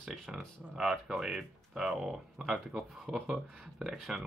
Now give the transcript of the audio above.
Sections, Article 8 or Article 4, Section.